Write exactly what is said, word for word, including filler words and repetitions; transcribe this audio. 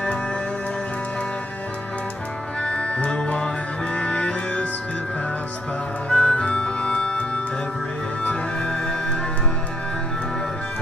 The one we used to pass by every day.